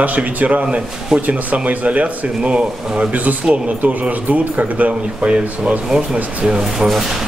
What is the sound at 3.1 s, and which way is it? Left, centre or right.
A man's voice, right.